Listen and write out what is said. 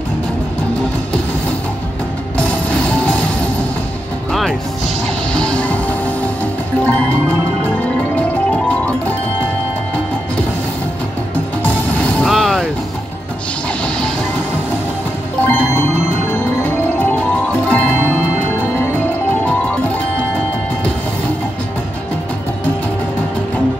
Nice. Nice.